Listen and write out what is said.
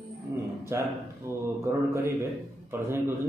4 करोड़ करीब है। प्रशासन।